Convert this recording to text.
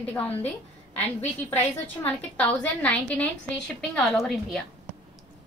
గా ఉంది. అండ్ వీటి ప్రైస్ వచ్చి మనకి 1099, free shipping all over India.